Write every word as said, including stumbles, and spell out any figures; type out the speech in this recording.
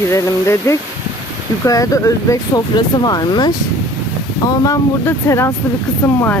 Girelim dedik. Yukarıda Özbek sofrası varmış. Ama ben burada teraslı bir kısım var.